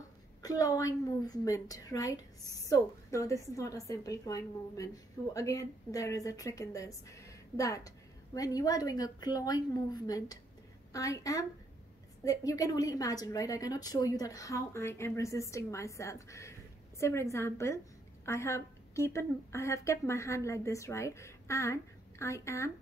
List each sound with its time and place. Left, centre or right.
0.4 s a woman's voice: centre